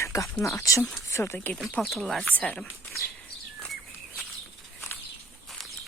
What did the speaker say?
Qapını açım, sonra da gedim paltarları sərim.